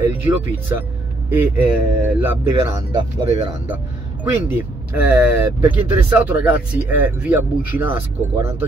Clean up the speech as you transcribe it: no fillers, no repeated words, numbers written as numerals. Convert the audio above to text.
Il giro pizza e la beveranda. Quindi per chi è interessato, ragazzi, è via Buccinasco 45.